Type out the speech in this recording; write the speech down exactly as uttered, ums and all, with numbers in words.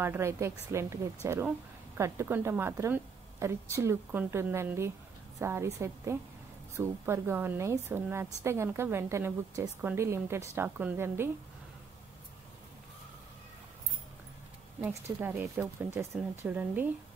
Border అయితే ఎక్సలెంట్గా ఇచ్చారు. కట్టుకుంటే మాత్రం రిచ్ లుక్ ఉంటుందండి. శారీస్ అయితే సూపర్గా ఉన్నాయి. సో నచ్చితే కనుక వెంటనే బుక్ చేసుకోండి, లిమిటెడ్ స్టాక్ ఉందండి. నెక్స్ట్ శారీ అయితే ఓపెన్ చేస్తున్నారు చూడండి.